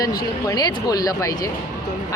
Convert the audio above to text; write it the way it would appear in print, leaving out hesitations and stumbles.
संवेदनशीलपणेच बोललं पाहिजे.